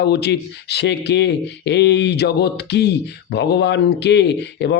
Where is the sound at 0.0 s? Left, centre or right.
Left.